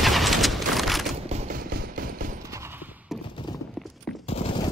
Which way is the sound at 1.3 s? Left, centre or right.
Right.